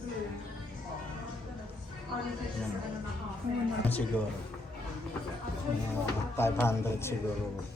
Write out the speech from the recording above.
Yan. Siguro. Mga 500 siguro.